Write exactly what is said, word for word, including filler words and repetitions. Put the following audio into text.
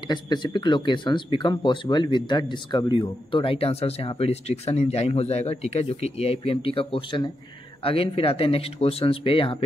Specific locations become possible with the discovery of. तो right answer से यहाँ पे रिस्ट्रिक्शन एंजाइम हो जाएगा, ठीक है, जो कि ए I P M T का क्वेश्चन है। अगेन फिर आते हैं नेक्स्ट क्वेश्चन पे। यहाँ पे।